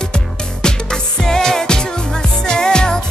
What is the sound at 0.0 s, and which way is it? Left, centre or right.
Music, centre.